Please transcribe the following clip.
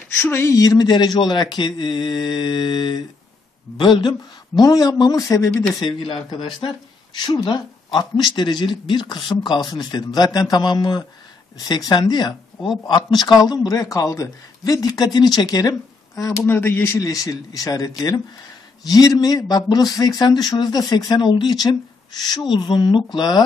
Şurayı 20 derece olarak böldüm. Bunu yapmamın sebebi de sevgili arkadaşlar, şurada 60 derecelik bir kısım kalsın istedim. Zaten tamamı 80'di ya. Hop 60 kaldım, buraya kaldı. Ve dikkatini çekerim. Bunları da yeşil yeşil işaretleyelim. 20, bak burası 80'di, şurası da 80 olduğu için şu uzunlukla